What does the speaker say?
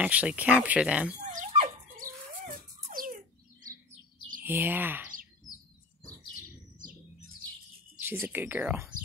Actually capture them. Yeah. She's a good girl.